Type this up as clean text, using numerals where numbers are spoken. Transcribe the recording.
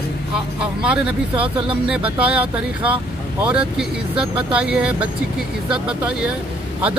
हमारे नबी सल्लल्लाहु अलैहि वसल्लम ने बताया तरीक़ा, औरत की इज़्ज़त बताई है, बच्ची की इज़्ज़त बताई है।